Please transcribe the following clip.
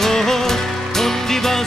Non ti posso.